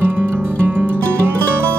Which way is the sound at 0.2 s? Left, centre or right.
Right.